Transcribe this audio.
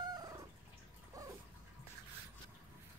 (no speech)